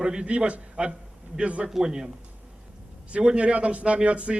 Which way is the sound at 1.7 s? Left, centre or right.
Centre.